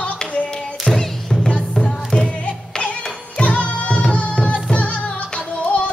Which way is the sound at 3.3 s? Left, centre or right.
Left.